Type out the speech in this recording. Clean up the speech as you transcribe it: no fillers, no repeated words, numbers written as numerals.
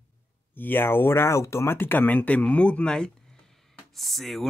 Y ahora automáticamente Moon Knight se une.